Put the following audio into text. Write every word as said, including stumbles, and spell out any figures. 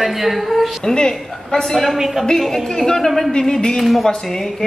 Niya. Hindi, kasi Walang makeup to. di, ikaw, ikaw naman dinidiin mo kasi.